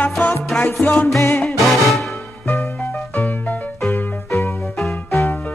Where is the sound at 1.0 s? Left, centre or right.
Left.